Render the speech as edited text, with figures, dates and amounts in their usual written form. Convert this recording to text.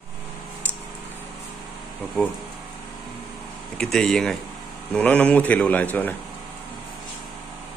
Apu. Kite ye ngai. Nunglang na mu thei lou lai chu na.